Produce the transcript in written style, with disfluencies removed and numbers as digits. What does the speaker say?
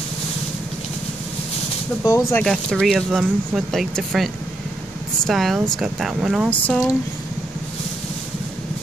The bows, I got 3 of them with like different styles. Got that one also.